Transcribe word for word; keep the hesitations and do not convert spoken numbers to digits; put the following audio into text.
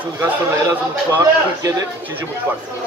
Gastronomi Elazığ mutfağı Türkiye'de ikinci mutfak.